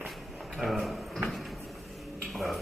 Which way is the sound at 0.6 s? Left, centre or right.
Centre.